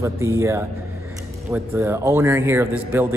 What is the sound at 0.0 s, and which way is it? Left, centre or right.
A man's voice, centre.